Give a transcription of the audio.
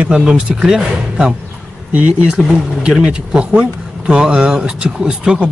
На одном стекле там. И если был герметик плохой, то стекла.